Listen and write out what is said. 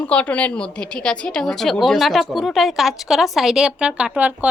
কটনের মধ্যে, ঠিক আছে। এটা হচ্ছে ওড়নাটা পুরোটাই কাজ করা, সাইডে আপনার কাটওয়ার্ক করা।